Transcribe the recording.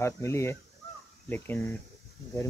राहत मिली है, लेकिन गर्मी।